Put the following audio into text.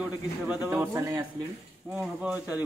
ଗୋଟେ କିଛି ସେବା ଦେବାକୁ। କେତେ ବର୍ଷ ହେଲାଣି ଆସିଲେଣି? ମୁଁ ହବ 4।